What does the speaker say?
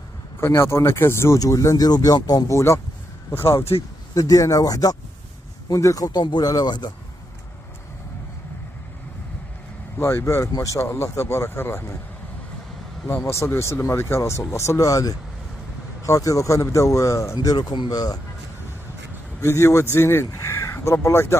كان يعطونا كاس زوج ولا نديرو بهم طومبوله لخاوتي، ندي أنا وحده وندير لكم طومبوله على وحده. الله يبارك ما شاء الله تبارك الرحمن. اللهم صل وسلم عليك يا رسول الله، صلوا عليه. خاوتي دوكا نبداو ندير لكم فيديوهات زينين. ضرب الله.